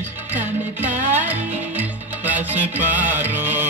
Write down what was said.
Θα με πάρεις, θα σε πάρω.